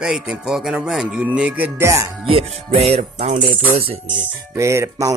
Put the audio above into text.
Faith and fucking around, you nigga die. Yeah, red up on that pussy, yeah, red up on.